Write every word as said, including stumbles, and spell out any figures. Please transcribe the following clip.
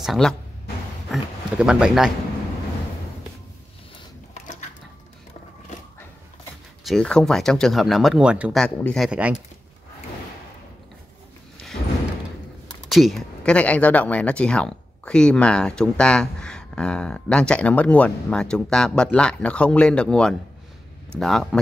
Sàng lọc được cái căn bệnh này, chứ không phải trong trường hợp nào mất nguồn chúng ta cũng đi thay thạch anh. Chỉ cái thạch anh dao động này nó chỉ hỏng khi mà chúng ta à, đang chạy nó mất nguồn mà chúng ta bật lại nó không lên được nguồn đó. Mà.